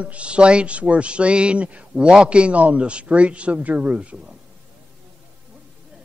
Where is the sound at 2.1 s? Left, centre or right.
Right.